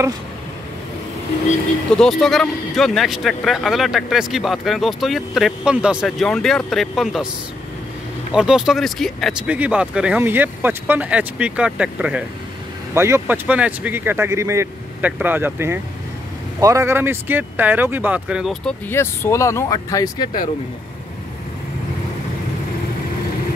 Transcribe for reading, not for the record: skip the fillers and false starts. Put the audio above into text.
तो दोस्तों अगर हम जो नेक्स्ट ट्रैक्टर है, अगला ट्रैक्टर है, इसकी बात करें दोस्तों, ये 5310 है, जॉन डियर 5310। और दोस्तों अगर इसकी HP की बात करें हम, ये 55 HP का ट्रैक्टर है भाइयों, 55 HP की कैटेगरी में ये ट्रैक्टर आ जाते हैं। और अगर हम इसके टायरों की बात करें दोस्तों, तो ये 16 9 28 के टायरों में है।